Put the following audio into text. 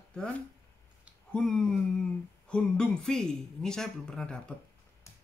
Dan Houndoom V, ini saya belum pernah dapat.